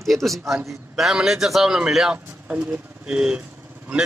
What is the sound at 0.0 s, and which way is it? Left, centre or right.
A man's voice, centre.